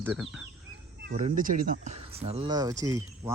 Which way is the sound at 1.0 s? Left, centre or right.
Right.